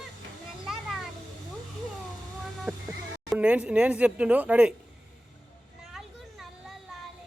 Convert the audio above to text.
నల్ల లారీలు. నేను చెప్తుండు, రెడీ. నాలుగు నల్ల.